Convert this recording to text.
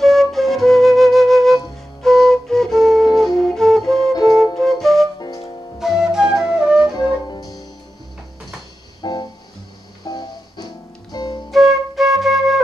(no speech)